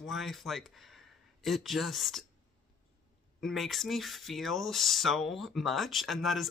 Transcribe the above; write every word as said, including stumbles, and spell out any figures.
Wife, like, it just makes me feel so much, and that is